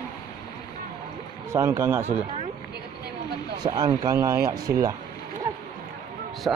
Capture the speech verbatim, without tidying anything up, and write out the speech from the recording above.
Saan ka nga sila? Saan ka nga sila? Saan?